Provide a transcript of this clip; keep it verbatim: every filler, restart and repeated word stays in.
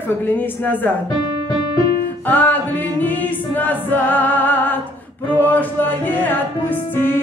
Оглянись назад. Оглянись назад, прошлое отпусти.